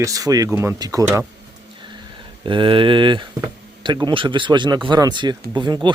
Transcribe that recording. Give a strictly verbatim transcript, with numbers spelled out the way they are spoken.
Swojego Manticora. Eee, tego muszę wysłać na gwarancję, bowiem głośnik.